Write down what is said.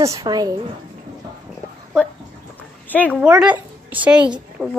Just fighting. What? Shake, where did Shake?